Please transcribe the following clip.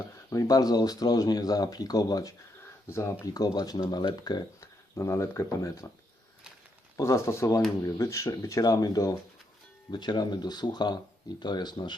No i bardzo ostrożnie zaaplikować na nalepkę penetrant. Po zastosowaniu, mówię, wycieramy do sucha i to jest nasza.